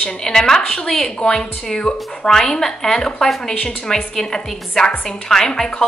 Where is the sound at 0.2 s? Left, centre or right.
Centre.